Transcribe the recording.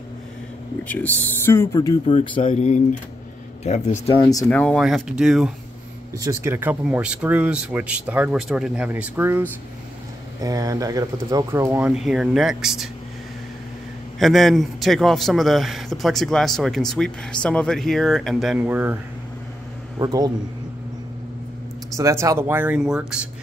Which is super duper exciting to have this done. So now all I have to do is just get a couple more screws, which the hardware store didn't have any screws. And I gotta put the Velcro on here next. And then take off some of the plexiglass so I can sweep some of it here, and then we're golden. So that's how the wiring works.